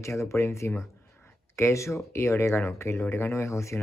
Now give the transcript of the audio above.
Echado por encima queso y orégano, que el orégano es opcional.